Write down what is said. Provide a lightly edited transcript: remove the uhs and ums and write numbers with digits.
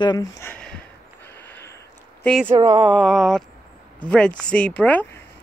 These are our red zebra.